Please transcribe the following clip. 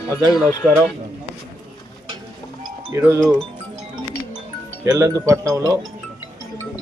అందరికీ నమస్కారం. ఈరోజు ఎల్లందుపట్నంలో